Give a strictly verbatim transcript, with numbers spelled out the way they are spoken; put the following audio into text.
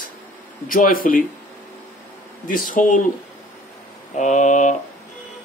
Joyfully, this whole uh,